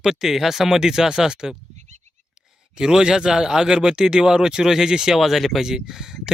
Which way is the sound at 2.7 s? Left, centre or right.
Right.